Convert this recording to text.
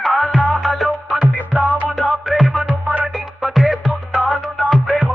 Hello అందిస్తావు, నా ప్రేమను మరణింపజేస్తున్నాను నా ప్రేమ.